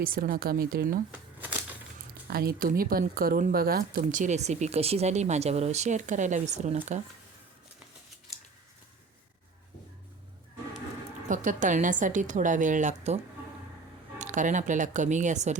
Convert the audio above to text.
विसरू नका मैत्रिणींनो. आणि तुम्ही पण करून बघा, तुमची रेसिपी कशी झाली माझ्याबरोबर शेअर करायला विसरू नका. फक्त तळण्यासाठी थोडा वेळ लागतो, कारण आपल्याला कमी गॅसवर.